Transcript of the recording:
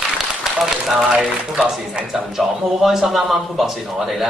多謝晒潘博士請就座，咁好開心啦！啱啱潘博士同我哋咧。